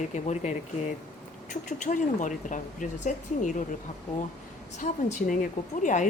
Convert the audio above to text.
이렇게 머리가 이렇게 축축 처지는 머리더라고요. 그래서 세팅 1호를 갖고 4분 진행했고 뿌리.